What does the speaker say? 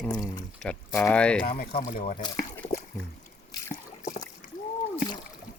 จัดไป น้ำไม่เข้ามาเร็วอะแท้